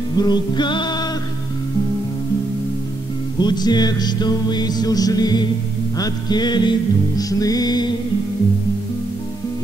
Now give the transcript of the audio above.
В руках у тех, что ввысь ушли от келий душных.